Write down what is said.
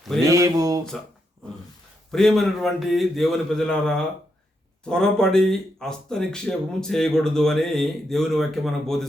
నీవు ప్రియమైనటువంటి దేవుని ప్రజలారా, త్వరపడి హస్త నిక్షేపము చేయకూడదు అని దేవుని వాక్యం మనకు బోధిస్తుంది.